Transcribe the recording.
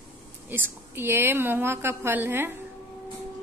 ये महुआ का फल है।